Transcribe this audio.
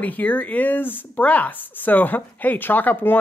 Here is brass. So, hey, chalk up one.